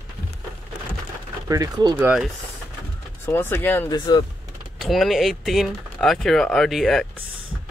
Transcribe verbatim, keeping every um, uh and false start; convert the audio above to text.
Pretty cool, guys. So once again, this is a twenty eighteen Acura R D X.